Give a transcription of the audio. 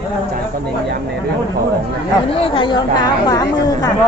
อาจารย์ก็เน้นย้ำในเรื่องของนะครับ นี่ค่ะรองเท้าขวามือค่ะ